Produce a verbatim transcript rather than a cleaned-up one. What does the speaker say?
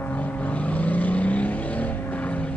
(no speech)